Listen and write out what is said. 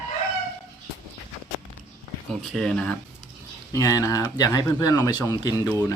โอเคนะครับ ยังไงนะครับ อยากให้เพื่อนๆลองไปชงกินดูนะ